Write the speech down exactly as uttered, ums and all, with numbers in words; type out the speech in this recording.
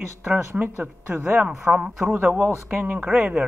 Is transmitted to them from through the wall scanning radar.